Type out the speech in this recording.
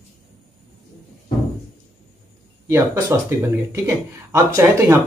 ये आपका स्वास्तिक बन गया, ठीक है। आप चाहे तो यहाँ।